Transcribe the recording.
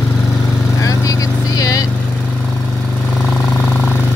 I don't know if you can see it.